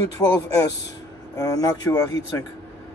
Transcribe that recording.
12S Noctua heatsink.